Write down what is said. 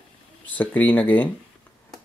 screen again.